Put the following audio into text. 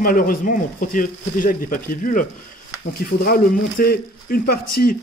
Malheureusement, donc protégé avec des papiers bulles. Donc il faudra le monter une partie.